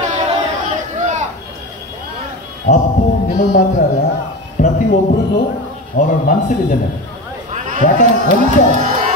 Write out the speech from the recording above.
ಅಪ್ಪು ನಿಮಗೆ ಮಾತ್ರ ಅಲ್ಲ, ಪ್ರತಿಯೊಬ್ಬರಿಗೂ ಅವ್ರವ್ರ ಮನಸ್ಸಲ್ಲಿದ್ದಾನೆ. ಯಾಕಂದ್ರೆ ಒಂದು ನಿಮಿಷ.